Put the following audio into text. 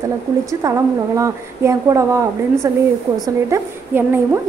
குளித்து தலை முழுகலாம், என் கூட வா அப்படின்னு சொல்லிட்டு என்னையும்.